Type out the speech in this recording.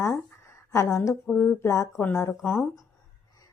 அதில் வந்து full black ஒன்று இருக்கும்.